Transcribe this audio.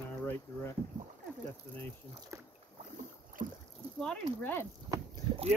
Our right direct destination. This water's red.